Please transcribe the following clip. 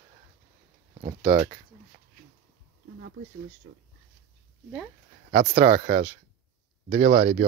Вот так. Она опысилась, что ли? Да? От страха аж. Довела ребенка.